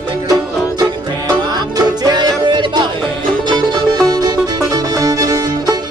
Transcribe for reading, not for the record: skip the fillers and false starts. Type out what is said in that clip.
Liquor and we'll all take a dram. I'm gonna tell you, pretty Polly.